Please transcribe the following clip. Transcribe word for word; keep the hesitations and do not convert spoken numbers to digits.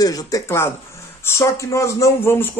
Seja, o teclado. Só que nós não vamos